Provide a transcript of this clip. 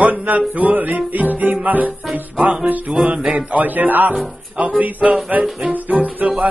Von Natur lieb ich die Macht, ich warne stur, nehmt euch in Acht, auf dieser Welt bringst du's zu weit.